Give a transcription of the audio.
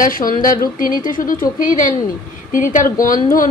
সন্ধ্যার রূপ তিনি তো শুধু চোখেই দেননি, তিনি তার গন্ধ।